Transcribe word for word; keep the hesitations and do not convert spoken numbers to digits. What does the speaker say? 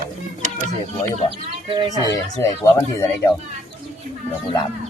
ก็ซื้อผัวอยู่บ่ เคยค่ะ ซื้อซื้อไอ้ผัววันที่เท่าไหร่เจ้า ดอกกุหลาบ